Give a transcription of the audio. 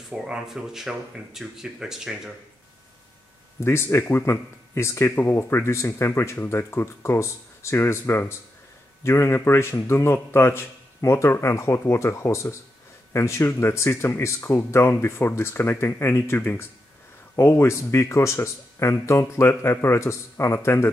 For unfilled shell and tube heat exchanger. This equipment is capable of producing temperatures that could cause serious burns. During operation, do not touch motor and hot water hoses. Ensure that system is cooled down before disconnecting any tubings. Always be cautious and don't let apparatus unattended.